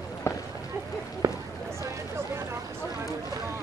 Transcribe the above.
Yes, I understand, officer. I was wrong.